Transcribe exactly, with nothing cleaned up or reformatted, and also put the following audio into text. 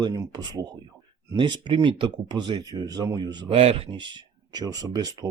Послухаю. Не сприйміть таку позицію за мою зверхність чи особисту.